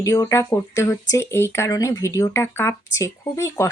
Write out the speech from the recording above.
ভিডিওটা করতে হচ্ছে এই কারণে ভিডিওটা কাঁপছে, খুবই কষ্ট।